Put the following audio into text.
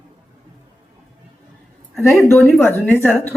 आता हे दोन्ही बाजूने जरा.